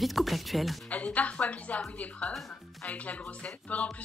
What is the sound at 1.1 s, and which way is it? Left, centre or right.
Speech, left.